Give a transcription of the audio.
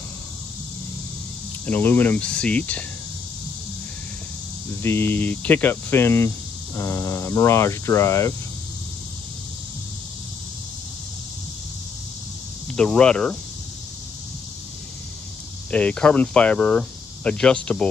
An aluminum seat, the kick-up fin MirageDrive, the rudder, a carbon fiber adjustable